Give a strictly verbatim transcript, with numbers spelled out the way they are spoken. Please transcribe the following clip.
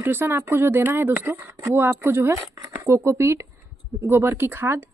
Nutrition आपको जो देना है दोस्तों वो आपको जो है कोकोपीट, गोबर की खाद।